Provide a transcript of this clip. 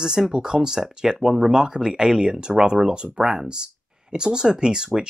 It's a simple concept, yet one remarkably alien to rather a lot of brands. It's also a piece which